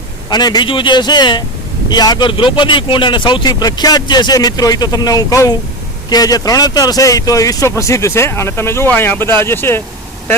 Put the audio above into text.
અને બીજું જે છે એ આગળ દ્રૌપદી કુંડ. અને સૌથી પ્રખ્યાત જે છે મિત્રો, એ તો તમને હું કહું કે જે તરણેતર છે એ તો વિશ્વ પ્રસિદ્ધ છે. અને તમે જુઓ, અહીંયા બધા જે છે.